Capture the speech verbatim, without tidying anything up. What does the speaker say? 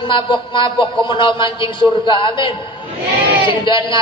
Mabok-mabok kemenawa mancing surga, amin. Sing doyan.